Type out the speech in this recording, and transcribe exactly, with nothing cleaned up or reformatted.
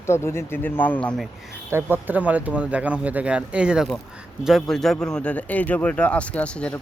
দুদিন তিন দিন মাল নামে, তাই প্রত্যেকটা মালে তোমাদের দেখানো হয়ে থাকে। আর এই যে দেখো জয়পুর, জয়পুরের মধ্যে এই জয়পুরটা আজকে আছে যেটা।